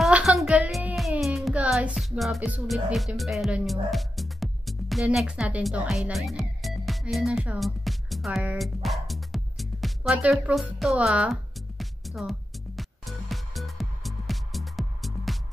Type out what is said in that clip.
Ang galing! Guys, grabe, sulit dito yung pera nyo. Then, next natin tong eyeliner. Ayan na siya, oh. Heart. Waterproof to, ah. Ito.